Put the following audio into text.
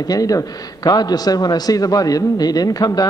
Any difference. God just said, when I see the blood, he didn't come down.